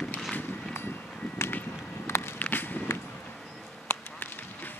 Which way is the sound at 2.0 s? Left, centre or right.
Left.